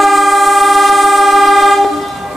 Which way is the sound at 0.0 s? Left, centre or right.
Centre.